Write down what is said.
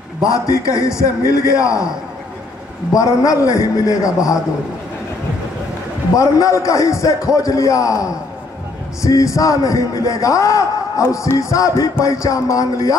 बाती कहीं से मिल गया, बर्नल नहीं मिलेगा बहादुर। बर्नल कहीं से खोज लिया, शीशा नहीं मिलेगा, और शीशा भी पैसा मांग लिया।